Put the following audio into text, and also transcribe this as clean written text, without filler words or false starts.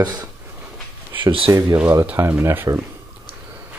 Should save you a lot of time and effort.